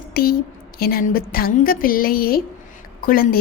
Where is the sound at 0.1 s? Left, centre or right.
Left.